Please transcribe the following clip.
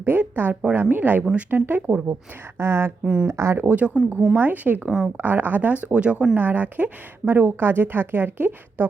তারপর আমি লাইভ অনুষ্ঠানটাই করব। আর ও যখন ঘুমায় সেই, আর আদার্স ও যখন না রাখে, মানে ও কাজে থাকে আর কি, তখন।